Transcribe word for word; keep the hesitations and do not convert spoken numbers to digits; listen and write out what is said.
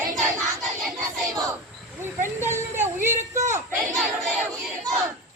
பெண்களுடைய உயிருக்கும்.